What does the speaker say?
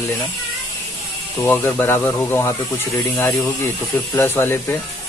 लेना। तो अगर बराबर होगा, वहाँ पे कुछ रीडिंग आ रही होगी, तो फिर प्लस वाले पे।